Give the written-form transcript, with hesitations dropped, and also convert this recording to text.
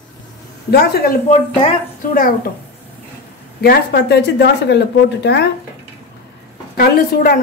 தோசைக்கல் போட்டுட்டேன், சூடாகட்டும். கேஸ் பற்ற வச்சு தோசைக்கல்ல போட்டுட்டேன். கல் சூடான.